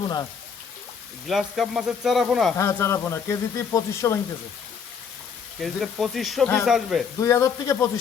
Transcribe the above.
পোনা। Glass cup মাছের চারা পোনা। হ্যাঁ, চারা পোনা কেজিতে 2500 ভাঙতেছে। কেজিতে 2500 পিস আসবে। 2000 থেকে 2500।